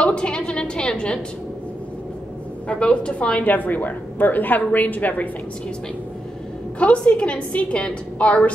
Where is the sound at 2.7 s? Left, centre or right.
Left.